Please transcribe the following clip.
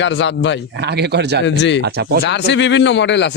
জাত ভাই। আগে কর জাত। জি। আচ্ছা, জার্সি বিভিন্ন মডেল আছে।